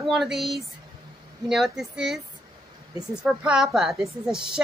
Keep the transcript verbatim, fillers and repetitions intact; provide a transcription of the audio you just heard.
One of these. You know what this is? This is for Papa. This is a